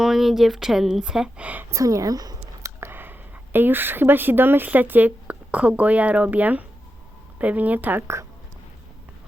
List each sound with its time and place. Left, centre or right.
0.0 s a woman's voice: centre
1.4 s speech: right
1.7 s speech: right
2.9 s speech: right
8.0 s a woman's voice: right